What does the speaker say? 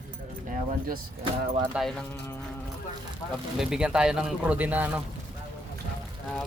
Kaya awan Diyos, awaan tayo ng bibigyan tayo ng crew din na ano. Na.